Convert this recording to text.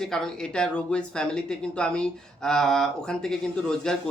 কারণ এটা রোগওয়েজ ফ্যামিলিতে কিন্তু আমি ওখান থেকে কিন্তু রোজগার।